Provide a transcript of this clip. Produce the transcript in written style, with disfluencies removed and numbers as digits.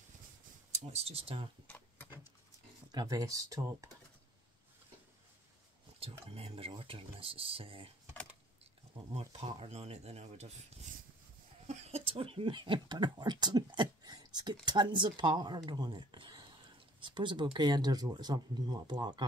It's just a vest top. I don't remember ordering this. It's got a lot more pattern on it than I would have. I don't remember ordering it. It's got tons of pattern on it. I suppose it'll be okay under something like black.